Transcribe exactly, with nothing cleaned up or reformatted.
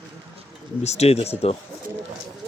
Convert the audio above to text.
বৃষ্টি হইতেছে তো।